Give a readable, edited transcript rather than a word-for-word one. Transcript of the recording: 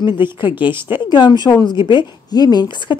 Dakika geçti. Görmüş olduğunuz gibi yemeğin kısık